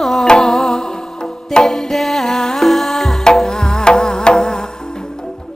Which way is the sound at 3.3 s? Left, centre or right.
Centre.